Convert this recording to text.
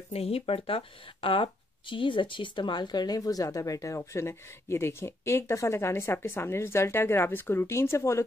नहीं पड़ता, आप चीज़ अच्छी इस्तेमाल कर लें, वो ज़्यादा बेटर ऑप्शन है। ये देखें, एक दफ़ा लगाने से आपके सामने रिजल्ट है। अगर आप इसको रूटीन से फॉलो।